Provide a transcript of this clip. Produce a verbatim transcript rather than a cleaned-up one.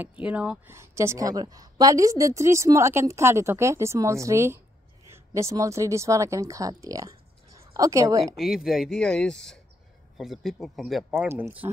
You know, just Right. cover. But this the tree small, I can cut it. Okay, the small tree, the small tree. This one I can cut. Yeah. Okay. Wait. But if, if the idea is for the people from the apartments.